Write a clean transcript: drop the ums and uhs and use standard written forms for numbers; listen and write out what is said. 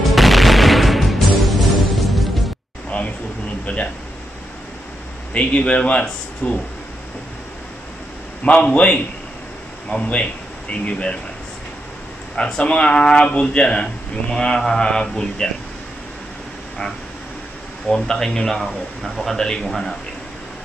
Maraming susunod pa dyan. Thank you very much to Ma'am Weng. Ma'am Weng, thank you very much. At sa mga hahabol dyan, ha, yung mga hahabol dyan, ha, kontakin nyo lang ako. Napakadali kong hanapin.